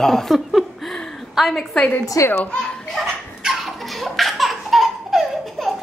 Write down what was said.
Off. I'm excited too.